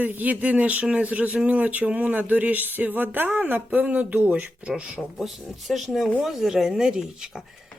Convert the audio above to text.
Єдине, що не зрозуміло, чому на доріжці вода, напевно, дощ пройшов, бо це ж не озеро і не річка.